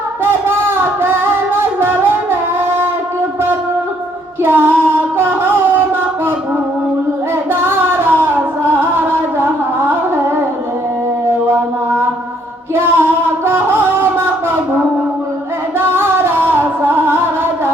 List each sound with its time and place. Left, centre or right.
0.4 s a sound: right
1.8 s music: right
4.4 s a sound: right
7.5 s music: right
11.3 s mantra: right
12.7 s music: right
15.8 s music: right